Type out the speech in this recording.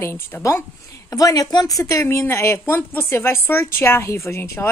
Tá bom? Vânia, quando você termina, quando você vai sortear a rifa, gente? A